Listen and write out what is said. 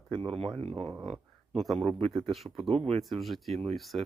Нормально, ну там робити те, що подобається в житті, ну і все.